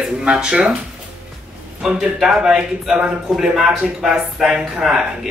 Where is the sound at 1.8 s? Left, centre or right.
Centre.